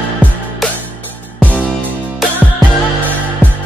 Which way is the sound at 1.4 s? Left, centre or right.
Left.